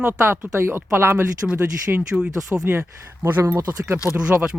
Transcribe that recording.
No ta tutaj odpalamy, liczymy do 10 i dosłownie możemy motocyklem podróżować.